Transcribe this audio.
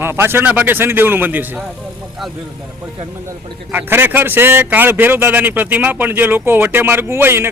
પાછળના ભાગે શનિદેવનું મંદિર છે. આ ખરેખર છે કાળ ભૈરવ દાદાની પ્રતિમા, પણ જે લોકો વટે માર્ગું હોય એને.